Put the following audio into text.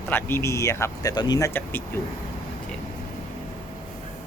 ตลาดบีบีอะครับ แต่ตอนนี้น่าจะปิดอยู่โอเค